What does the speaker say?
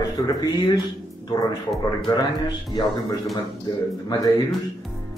Fotografias do Rancho Folclórico de Aranhas e algumas de Madeiros.